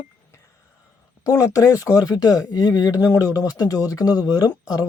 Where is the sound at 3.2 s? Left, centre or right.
Left.